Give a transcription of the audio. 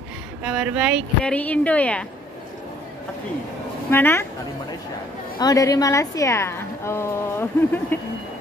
Kabar baik dari Indo ya? Mana? Dari Malaysia. Oh, dari Malaysia. Oh.